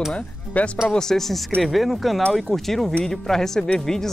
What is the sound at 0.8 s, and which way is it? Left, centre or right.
Speech, centre.